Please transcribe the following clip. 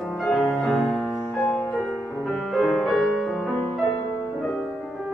(no speech)